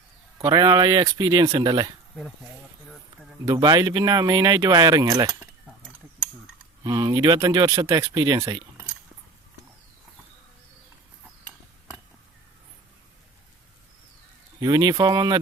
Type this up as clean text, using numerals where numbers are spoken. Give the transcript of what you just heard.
കുറേ നാളായി എക്സ്പീരിയൻസ് ഉണ്ടല്ലേ ദുബായിൽ? പിന്നെ മെയിനായിട്ട് വയറിങ് അല്ലേ? 25 വർഷത്തെ എക്സ്പീരിയൻസ് ആയി. യൂണിഫോം ഒന്നും.